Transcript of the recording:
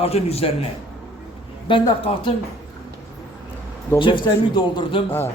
Ağacın üzerine. Ben de kalktım, çiftemi doldurdum.